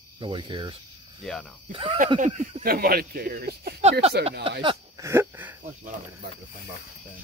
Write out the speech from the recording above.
Nobody cares. Yeah, I know. Nobody cares. You're so nice. What's the back of the thing?